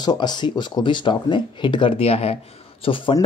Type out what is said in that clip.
उसको भी स्टॉक ने हिट कर दिया है। सो फंडा।